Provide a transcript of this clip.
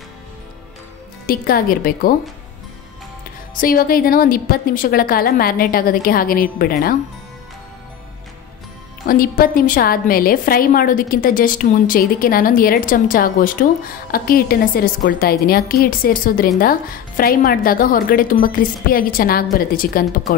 ತಿಕ್ಕಾಗಿರಬೇಕು. So ಇವಾಗ ಇದನ್ನು ಒಂದು 20 ನಿಮಿಷಗಳ ಕಾಲ ಮ್ಯಾರಿನೇಟ್ ಆಗೋದಕ್ಕೆ ಹಾಗೇ ಇಟ್ಬಿಡೋಣ. ಒಂದು 20 ನಿಮಿಷ ಆದಮೇಲೆ ಫ್ರೈ ಮಾಡೋದಕ್ಕಿಂತ ಜಸ್ಟ್ ಮುಂಚೆ ಇದಕ್ಕೆ ನಾನೊಂದು 2 ಚಮಚ ಆಗುವಷ್ಟು ಅಕ್ಕಿ ಹಿಟ್ಟನ್ನು ಸೇರಿಸ್ಕೊಳ್ತಾ ಇದ್ದೀನಿ. ಅಕ್ಕಿ ಹಿಟ್ಟು ಸೇರಿಸೋದ್ರಿಂದ ಫ್ರೈ ಮಾಡಿದಾಗ ಹೊರಗಡೆ ತುಂಬ ಕ್ರಿಸ್ಪಿಯಾಗಿ ಚೆನ್ನಾಗಿ ಬರುತ್ತೆ ಚಿಕನ್ ಪಕೋಡ.